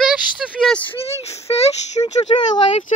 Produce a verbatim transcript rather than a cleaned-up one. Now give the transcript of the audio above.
Festive, yes, feeling festive. You took my life.